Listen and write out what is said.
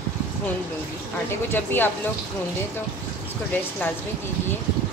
भून लूँगी। आटे को जब भी आप लोग भून दें तो इसको रेस्ट लाजमी दीजिए।